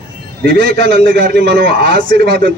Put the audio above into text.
వివేకానంద గారిని మనం ఆశీర్వాదం.